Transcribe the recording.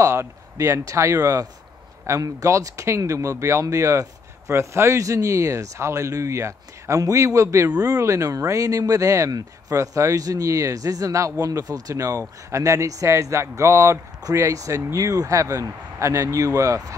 The entire earth. And God's kingdom will be on the earth for 1,000 years. Hallelujah. And we will be ruling and reigning with him for 1,000 years. Isn't that wonderful to know? And then it says that God creates a new heaven and a new earth.